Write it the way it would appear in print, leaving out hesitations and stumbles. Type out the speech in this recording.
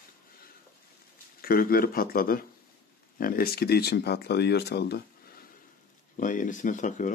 Körükleri patladı. Yani eskidiği için patladı, yırtıldı. Buna yenisini takıyorum.